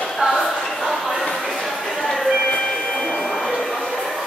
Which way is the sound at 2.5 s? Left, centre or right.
Left.